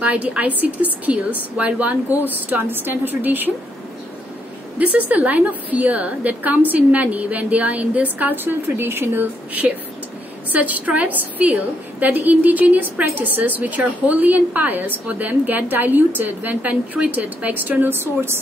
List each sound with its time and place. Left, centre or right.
0.0 s a woman's voice: right
4.7 s a woman's voice: right